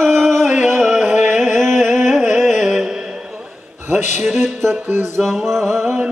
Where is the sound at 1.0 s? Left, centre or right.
Right.